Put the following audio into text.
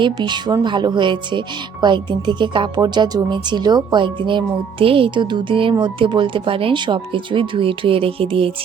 ভীষণ ভালো হয়েছে। কয়েকদিন থেকে কাপড় যা জমেছিল কয়েকদিনের মধ্যে, এই তো দুদিনের মধ্যে বলতে পারেন সব কিছুই ধুয়ে ঠুয়ে রেখে দিয়েছি।